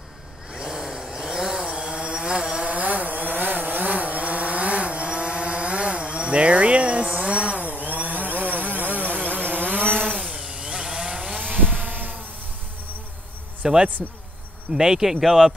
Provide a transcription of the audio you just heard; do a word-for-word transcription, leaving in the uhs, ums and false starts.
There he is. So let's make it go up.